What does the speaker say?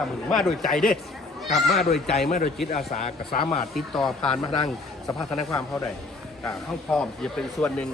มาโดยใจเด้ครับมาโดยใจมาโดยจิตอาสาก็สามารถติดต่อผ่านมาทางสภาทนายความเขาได้ เขาพร้อมที่จะเป็นส่วนหนึ่ง